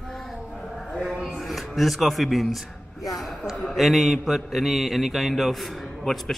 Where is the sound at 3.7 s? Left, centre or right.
Centre.